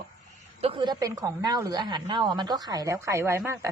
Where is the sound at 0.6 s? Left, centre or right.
Right.